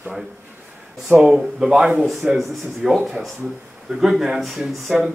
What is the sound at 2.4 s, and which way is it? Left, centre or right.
Speech, centre.